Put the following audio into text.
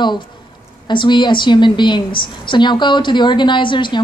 As we as human beings. So Niawenkowa to the organizers.